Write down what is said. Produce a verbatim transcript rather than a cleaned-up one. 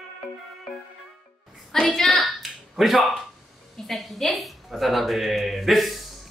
こんにちは。こんにちは。みさきです。渡辺です。